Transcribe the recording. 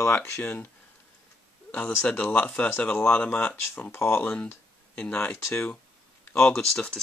Action. As I said, the first ever ladder match from Portland in '92. All good stuff to